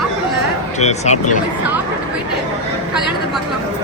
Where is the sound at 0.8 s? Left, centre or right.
Left.